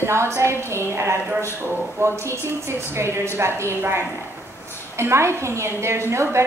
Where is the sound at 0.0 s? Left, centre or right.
Right.